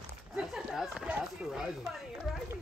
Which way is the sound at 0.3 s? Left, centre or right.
Centre.